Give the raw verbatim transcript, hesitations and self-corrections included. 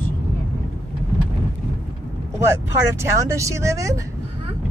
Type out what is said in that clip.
What part of town does she live in? Huh?